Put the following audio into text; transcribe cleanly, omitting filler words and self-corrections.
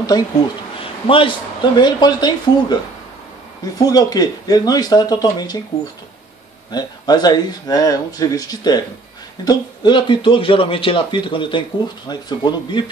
Está em curto. Mas também ele pode estar em fuga. Em fuga é o quê? Ele não está totalmente em curto, né? Mas aí é um serviço de técnico. Então ele apitou, que geralmente ele apita quando ele está em curto, né? Que você põe no bip.